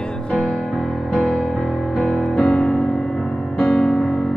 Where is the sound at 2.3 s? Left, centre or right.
Left.